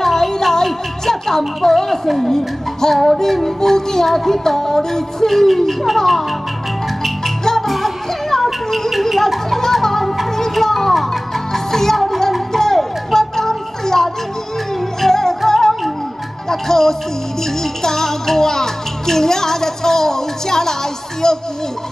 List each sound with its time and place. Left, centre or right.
0.0 s music: centre
5.9 s speech: centre
7.6 s music: centre